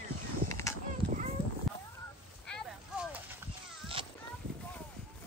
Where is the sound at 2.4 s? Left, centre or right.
Centre.